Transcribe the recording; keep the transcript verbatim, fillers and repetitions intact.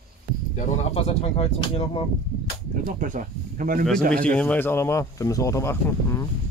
Der hat auch eine Abwassertankheizung hier nochmal. Das ist noch besser. Kann man im Winter Das ist ein wichtiger Hinweis auch nochmal. Da müssen wir auch drauf achten. Mhm.